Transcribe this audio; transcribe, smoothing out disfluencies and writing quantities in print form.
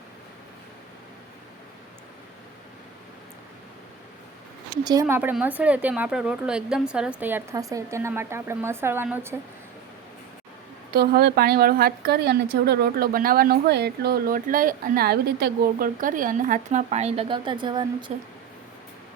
જેમ આપણે મસળીએ તેમ આપણો રોટલો એકદમ સરસ તૈયાર થશે. તેના માટે આપણે મસળવાનો છે. તો હવે પાણીવાળો હાથ કરી અને જેવડો રોટલો બનાવવાનો હોય એટલો લોટ લઈ અને આવી રીતે ગોળ ગોળ કરી અને હાથમાં પાણી લગાવતા જવાનું છે.